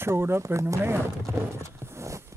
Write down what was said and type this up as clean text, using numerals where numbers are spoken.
Showed up in the mail.